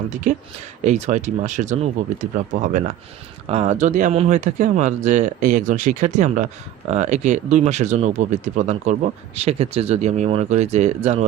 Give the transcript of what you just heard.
থেকে এই 6টি মাসের জন্য উপবৃত্তি প্রাপ্য হবে না। যদি এমন হয়ে থাকে আমার যে এই একজন শিক্ষার্থী, আমরা একে 2 মাসের জন্য উপবৃত্তি প্রদান করব, সেক্ষেত্রে যদি আমি মনে করি যে জানুয়ারি।